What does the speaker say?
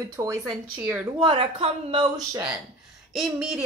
Toys and cheered. What a commotion! Immediately.